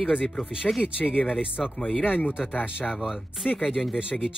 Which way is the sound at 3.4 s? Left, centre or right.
Left.